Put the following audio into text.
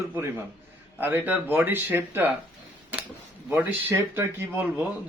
পরিমাণ। আর এটার বডি শেপটা কি বলবো,